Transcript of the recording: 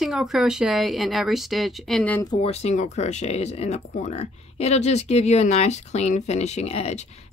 Single crochet in every stitch and then 4 single crochets in the corner. It'll just give you a nice clean finishing edge.